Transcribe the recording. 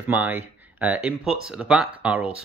My inputs at the back are all